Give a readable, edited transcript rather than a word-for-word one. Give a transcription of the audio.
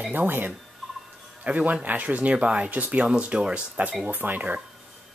I know him. Everyone, Asherah's nearby, just beyond those doors. That's where we'll find her.